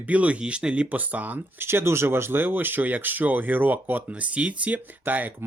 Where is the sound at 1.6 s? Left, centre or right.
Right.